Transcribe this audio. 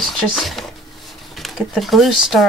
Just get the glue started.